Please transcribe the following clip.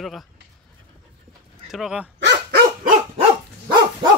들어가. 들어가.